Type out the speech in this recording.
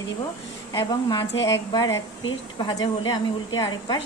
দিব এবং মাঝে একবার এক পিঠ ভাজা হলে আমি উল্টে আরেক পাশ।